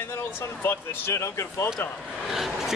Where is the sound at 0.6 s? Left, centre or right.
Left.